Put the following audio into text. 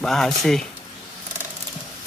32C.